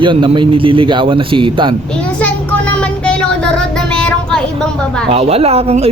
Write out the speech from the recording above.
Yon na may nililigawan na si Ethan. Pinsan ko naman kay Lolo Rod na meron ka ibang babae. Ah, wala kang.